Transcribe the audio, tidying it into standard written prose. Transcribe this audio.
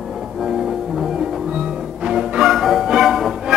(no speech)